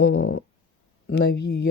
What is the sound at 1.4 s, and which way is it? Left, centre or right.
Speech, left.